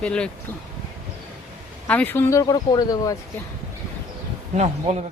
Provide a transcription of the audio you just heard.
পেলো একটু। আমি সুন্দর করে করে দেবো আজকে। না বলো।